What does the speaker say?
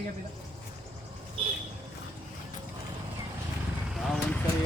ನಾವು ಒಂದ್ಸರಿ.